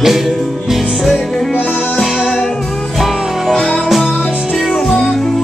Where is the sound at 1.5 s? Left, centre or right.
Left.